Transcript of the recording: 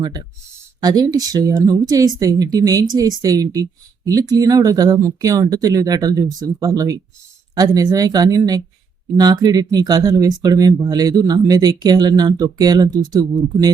అదేంటి శ్రేయ, నువ్వు చేయిస్తే ఏంటి, నేను చేయిస్తే ఏంటి, ఇల్లు క్లీన్ అవ్వడం కదా ముఖ్యం అంటూ తెలివితేటలు చూపిస్తుంది పల్లవి. అది నిజమే, కానీ నా క్రెడిట్ నీ ఖాతాలో వేసుకోవడం ఏం బాగాలేదు. నా మీద ఎక్కేయాలని నన్ను తొక్కేయాలని చూస్తూ ఊరుకునే.